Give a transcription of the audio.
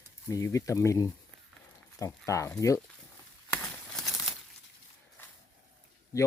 มีวิตามิน ต่างๆ เยอะ